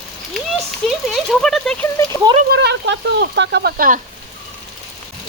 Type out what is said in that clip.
ইস, এই ঝোপাটা দেখেন দেখি, বড় বড় আর কত পাকা পাকা।